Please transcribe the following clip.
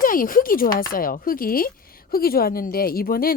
굉장히 흙이 좋았어요. 흙이 좋았는데 이번에는.